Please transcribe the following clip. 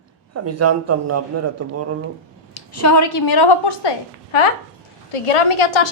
আমি জানতাম না আপনারা এত বড় লোক। শহরে কি মেয়ের অভাব পড়ছে? হ্যাঁ, তুই গ্রামে গিয়ে চাষ।